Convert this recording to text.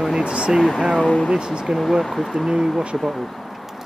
I need to see how this is going to work with the new washer bottle.